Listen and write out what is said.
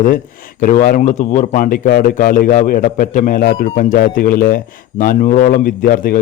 കരുവാരക്കുണ്ട്, തുവ്വൂർ, പാണ്ടിക്കാട്, കാളികാവ്, എടപ്പറ്റ, മേലാറ്റൂർ പഞ്ചായത്തുകളിലെ 400ഓളം വിദ്യാർത്ഥികൾ.